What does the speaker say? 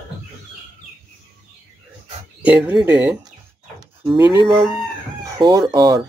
Every day minimum 4 or